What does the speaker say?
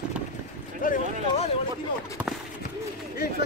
Dale, Valentino, dale, Valentino. Bien.